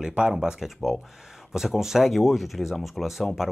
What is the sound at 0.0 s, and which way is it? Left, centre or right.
Speech, centre.